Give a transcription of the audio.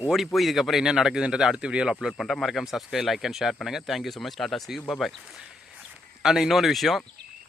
ஓடி போய் இதுக்கப்புறம் என்ன நடக்குதுன்றதை அடுத்த வீடியோவில் அப்லோட் பண்ணுறேன். மறக்காம subscribe, like and share பண்ணுங்கள். Thank you so much. Tata, see you, bye. ஆனால் இன்னொரு விஷயம்.